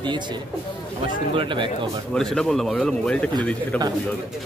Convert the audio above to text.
দিয়েছে আমার সুন্দর একটা ব্যাক কভার। মানে সেটা বললাম, আমি বললাম মোবাইলটা কিনে দিয়েছি, সেটা বলবি হয়তো।